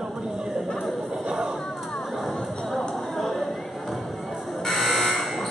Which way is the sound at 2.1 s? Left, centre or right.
Centre.